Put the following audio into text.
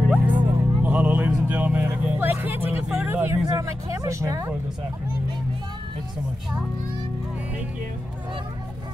Well, hello, ladies and gentlemen. Again, Well, I can't take a photo of you if you're on my camera strap. For this afternoon. Thank you so much. Thank you.